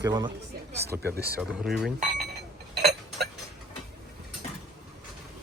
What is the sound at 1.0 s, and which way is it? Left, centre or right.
Speech, right.